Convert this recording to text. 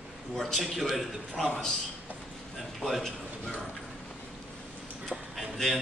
Who articulated the promise and pledge of America. And then